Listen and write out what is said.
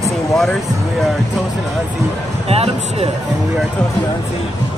Maxine Waters. We are toasting Auntie Adam Schiff. And we are toasting Auntie.